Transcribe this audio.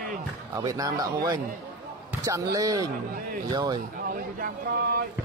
វៀតណាមដាក់មកវិញ ច័ន្ទលេងអាយយ។